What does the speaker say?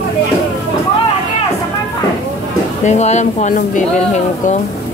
Hindi ko alam kung anong bibilhin ko.